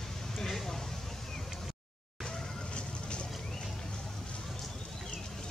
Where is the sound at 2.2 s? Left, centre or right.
Left.